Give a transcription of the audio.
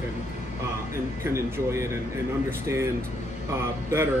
And can enjoy it and understand better.